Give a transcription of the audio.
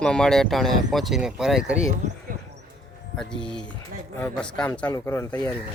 માળે અટાણે પહોંચીને ભરાઈ કરીએ. હજી હવે બસ કામ ચાલુ કરવાની તૈયારીમાં.